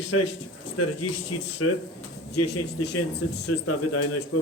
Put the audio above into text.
6, 43, 10 300 wydajność.